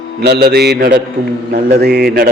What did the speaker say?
நல்லதே நடக்கும், நல்லதே நடக்கும்.